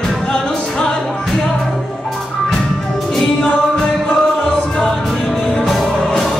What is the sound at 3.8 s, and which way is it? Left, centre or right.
Music, centre.